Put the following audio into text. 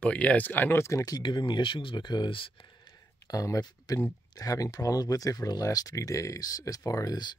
But yeah, I know it's going to keep giving me issues because I've been having problems with it for the last 3 days as far as